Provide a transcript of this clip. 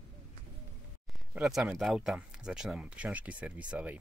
Wracamy do auta. Zaczynam od książki serwisowej.